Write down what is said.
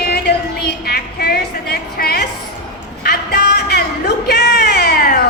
The lead actors and actress Adda and Lukel.